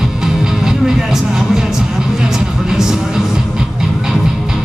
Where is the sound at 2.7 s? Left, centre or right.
Centre.